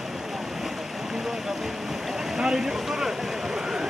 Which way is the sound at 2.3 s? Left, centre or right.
Centre.